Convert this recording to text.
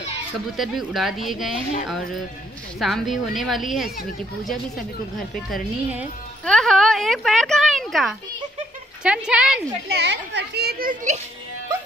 कबूतर भी उड़ा दिए गए हैं और शाम भी होने वाली है। अष्टमी की पूजा भी सभी को घर पे करनी है। ओहो, एक पैर कहाँ है इनका? छन छन।